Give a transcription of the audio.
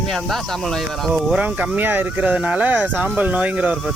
கம்மியாக இருந்தால் சாம்பல் நோய் வரும். ஓ, உரம் கம்மியாக இருக்கிறதுனால சாம்பல் நோய்ங்கிற ஒரு